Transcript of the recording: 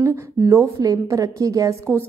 Low flame पर रखिए gas को।